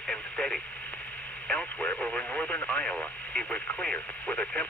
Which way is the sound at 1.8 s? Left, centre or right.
Left.